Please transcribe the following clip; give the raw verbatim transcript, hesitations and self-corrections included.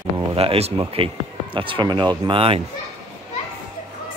Oh, that is mucky. That's from an old mine.